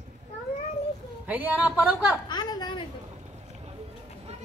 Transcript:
थैली आणा आप्पा लवकर. आनंद आणायचं.